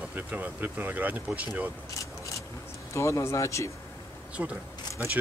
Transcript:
Priprema gradnje počinje odmah. To odmah znači? Sutra. Znači,